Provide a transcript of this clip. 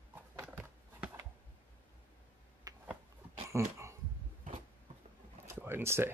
Go ahead and set